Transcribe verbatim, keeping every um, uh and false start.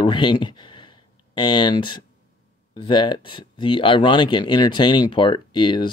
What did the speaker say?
Ring, and that the ironic and entertaining part is.